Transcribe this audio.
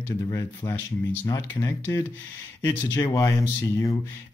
The red flashing means not connected. It's a JYMCU.